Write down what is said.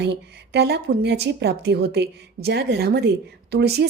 त्याला पुण्याची प्राप्ती होते. ज्या घरामध्ये तुळशी